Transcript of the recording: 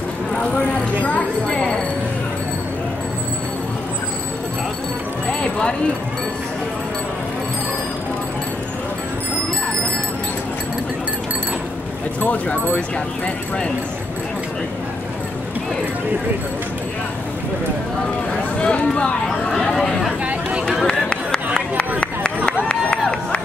Gotta learn how to track stand. Hey, buddy. I told you I've always got fat friends. Swing by.